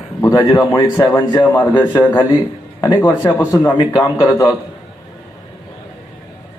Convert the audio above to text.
बुधाजीराव मुळीक साहेबांच्या मार्गदर्शनाखाली अनेक वर्षापासून आम्ही काम करत आहोत.